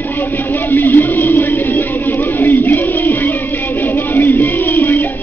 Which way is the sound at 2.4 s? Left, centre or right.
Left.